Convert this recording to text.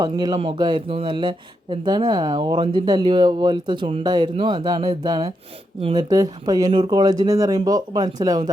ഭംഗിയുള്ള മുഖമായിരുന്നു, നല്ല എന്താണ് ഓറഞ്ചിന്റെ അല്ലി പോലത്തെ ചുണ്ടായിരുന്നു, അതാണ് ഇതാണ്. എന്നിട്ട് പയ്യന്നൂർ കോളേജിലെന്ന് പറയുമ്പോൾ മനസ്സിലാവും.